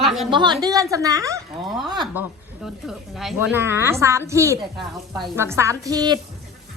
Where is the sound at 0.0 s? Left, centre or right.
Centre.